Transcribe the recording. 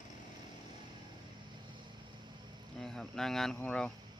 นี่ครับหน้างานของเรา